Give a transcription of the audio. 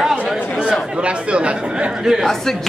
But I still like it. I suggest.